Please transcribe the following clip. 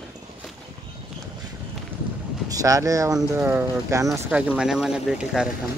ಶಾಲೆಯ ಒಂದು ಕ್ಯಾನ್ವಾಸ್ಗಾಗಿ ಮನೆ ಮನೆ ಭೇಟಿ ಕಾರ್ಯಕ್ರಮ.